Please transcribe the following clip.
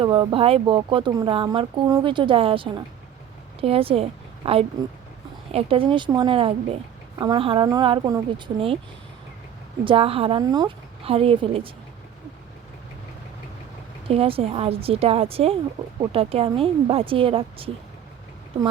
ভাই বকো তোমরা, আমার কোনো কিছু যায় আসে না, ঠিক আছে? আর একটা জিনিস মনে রাখবে, আমার হারানোর আর কোনো কিছু নেই, যা হারানোর হারিয়ে ফেলেছি, ঠিক আছে? আর যেটা আছে ওটাকে আমি বাঁচিয়ে রাখছি।